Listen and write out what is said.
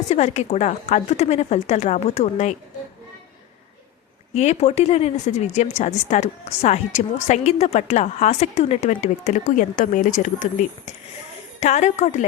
వారికి కూడా అద్భుతమైన ఫలితాలు రాబోతూ ఉన్నాయి. ఏ పోటీలోనైనా సరే విజయం సాధిస్తారు. సాహిత్యము, సంగీతం పట్ల ఆసక్తి ఉన్నటువంటి వ్యక్తులకు ఎంతో మేలు జరుగుతుంది. టారో కార్డులు.